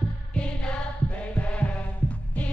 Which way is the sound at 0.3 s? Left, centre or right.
Left.